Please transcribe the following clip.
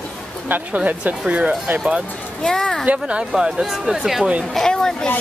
Actual headset for your iPod? Yeah. You have an iPod. That's the point. I want this.